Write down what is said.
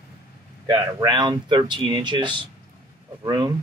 Got around 13 inches of room.